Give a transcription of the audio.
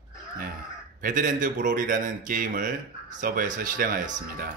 네, 배드랜드 브롤이라는 게임을 서버에서 실행하였습니다.